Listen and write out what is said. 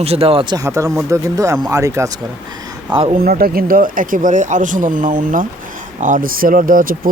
অংশ দেওয়া আছে, হাতার মধ্যেও কিন্তু আরি কাজ করা। আর ওড়নাটা কিন্তু একেবারে আরও সুন্দর না ওড়না। আর সেলোয়ার দেওয়া হচ্ছে।